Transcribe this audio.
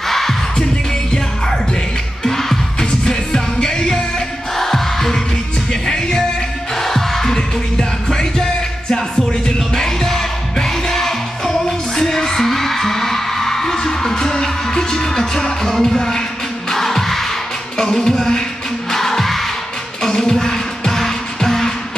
전쟁이야 all day. 미친 세상에 yeah. 우리 미치게 해 yeah. 그래 우린 다 crazy. 자 소리 질러 Mayday Mayday. 온 세상이 다 미친 것 같아, 미친 것 같아. Oh I, oh I, oh I, I, I.